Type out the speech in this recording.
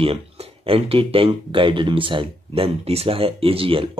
Anti tank guided missile. Then तीसरा है AGL।